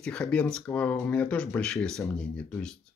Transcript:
Хабенского у меня тоже большие сомнения. То есть